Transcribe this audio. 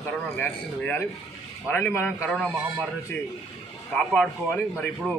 Corona vaccine వేయాలి. మనల్ని మనం కరోనా మహమ్మారి నుంచి కాపాడుకోవాలి. మరి ఇప్పుడు.